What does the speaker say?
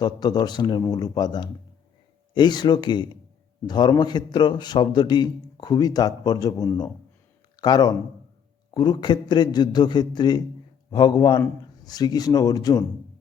তত্ত্বদর্শনের মূল উপাদান। এই শ্লোকে ধর্মক্ষেত্র শব্দটি খুবই তাৎপর্যপূর্ণ, কারণ কুরুক্ষেত্রের যুদ্ধক্ষেত্রে ভগবান শ্রীকৃষ্ণ অর্জুন।